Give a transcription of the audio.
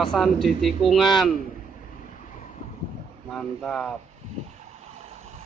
Kawasan di tikungan. Mantap.